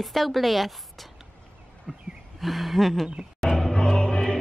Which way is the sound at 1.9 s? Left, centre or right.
Centre.